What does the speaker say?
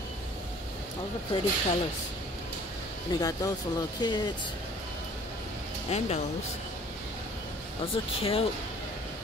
Those are pretty colors. And they got those for little kids. And those. Those are cute.